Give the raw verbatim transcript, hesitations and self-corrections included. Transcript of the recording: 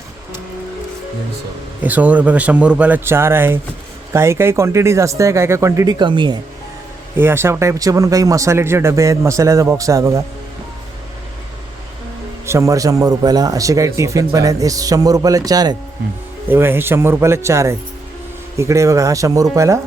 ये भी सौ. हे सौ रुपये, शंभर रुपयाला चार आहे. काही काही क्वांटिटी जास्त आहे, काही काही क्वांटिटी कमी आहे. हे अशा टाईपचे पण काही मसाल्याचे डबे आहेत. मसाल्याचा बॉक्स आहे बघा, शंभर शंभर रुपयाला. असे काही टिफिन पण आहेत. हे शंभर रुपयाला चार आहेत. हे बघा, हे शंभर रुपयाला चार आहेत. इकडे बघा, हा शंभर रुपयाला.